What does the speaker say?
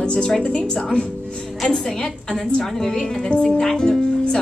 Let's just write the theme song and sing it and then star in the movie and then sing that. So.